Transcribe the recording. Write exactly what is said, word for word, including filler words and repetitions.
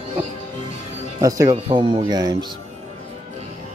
I still got four more games.